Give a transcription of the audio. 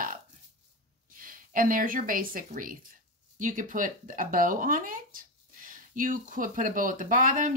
Up. And there's your basic wreath. You could put a bow on it. You could put a bow at the bottom.